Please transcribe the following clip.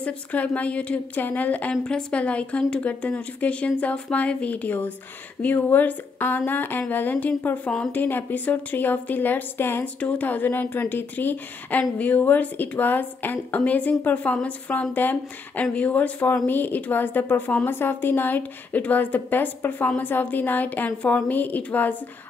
Subscribe my YouTube channel and press bell icon to get the notifications of my videos. Viewers, Anna and Valentin performed in episode 3 of the Let's Dance 2023, and viewers, it was an amazing performance from them. And viewers, for me it was the performance of the night. It was the best performance of the night, and for me it was